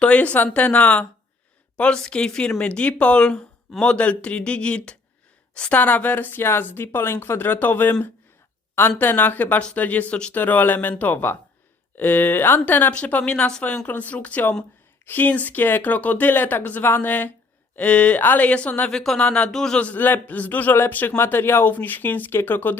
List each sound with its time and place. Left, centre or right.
0.0 s speech: left
9.0 s speech: left
13.2 s speech: centre
18.9 s speech: centre
19.7 s speech: left
21.0 s speech: left
21.3 s speech: left